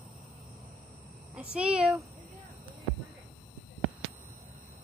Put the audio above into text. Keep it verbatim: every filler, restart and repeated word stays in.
I see you.